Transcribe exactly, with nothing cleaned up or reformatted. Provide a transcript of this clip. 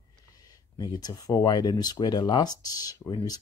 Negative four y, then we square the last. When we